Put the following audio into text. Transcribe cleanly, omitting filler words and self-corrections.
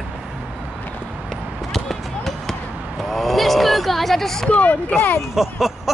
Let's go, guys. I just scored again.